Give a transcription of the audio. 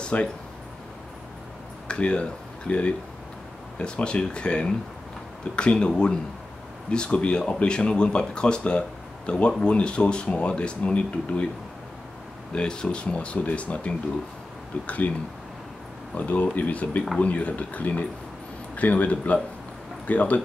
Side, clear it as much as you can to clean the wound. This could be an operational wound, but because the wart wound is so small, there's no need to do it. There is so small, so there's nothing to clean. Although if it's a big wound, you have to clean it, clean away the blood. Okay, after